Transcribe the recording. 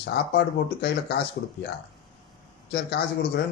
சாப்பாடு போட்டு கையில் காசு கொடுப்பியா? சரி காசு கொடுக்குறேன்னு.